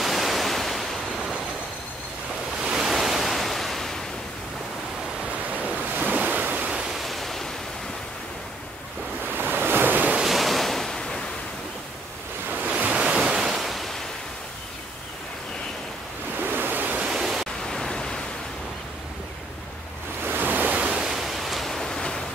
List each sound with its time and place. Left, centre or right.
0.0 s pink noise: centre
2.6 s waves: centre
5.9 s waves: right
6.6 s pink noise: centre
7.0 s waves: centre
9.3 s waves: right
10.2 s waves: centre
12.6 s waves: right; by 13.9 s centre
16.3 s waves: right
17.1 s pink noise: centre
17.6 s pink noise: centre
20.2 s waves: right
21.0 s pink noise: centre